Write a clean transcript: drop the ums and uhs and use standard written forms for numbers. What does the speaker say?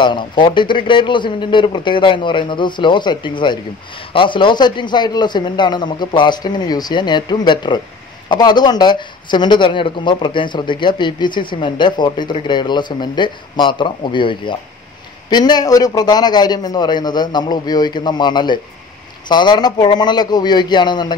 ആകണം. 43 ഗ്രേഡുള്ള സിമെൻറ്റിന്റെ ഒരു പ്രത്യേകത എന്ന് പറയുന്നത് സ്ലോ സെറ്റിങ്സ് ആയിരിക്കും. ആ സ്ലോ സെറ്റിങ്സ് ആയിട്ടുള്ള സിമെൻറ്റാണ് നമുക്ക് പ്ലാസ്റ്ററിങ്ങിന് യൂസ് ചെയ്യാൻ ഏറ്റവും ബെറ്റർ. അപ്പോൾ അതുകൊണ്ട് സിമെൻറ്റ് തിരഞ്ഞെടുക്കുമ്പോൾ പ്രത്യേകം ശ്രദ്ധിക്കുക, PPC cement 43 ഗ്രേഡുള്ള cement മാത്രം ഉപയോഗിക്കുക. പിന്നെ ഒരു പ്രധാന കാര്യം എന്ന് പറയുന്നത് നമ്മൾ ഉപയോഗിക്കുന്ന മണൽ, സാധാരണ പുഴമണലൊക്കെ ഉപയോഗിക്കുകയാണെന്നുണ്ടെങ്കിൽ